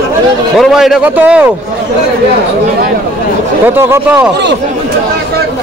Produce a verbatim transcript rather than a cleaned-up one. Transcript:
বড় ভাই এটা কত কত কত?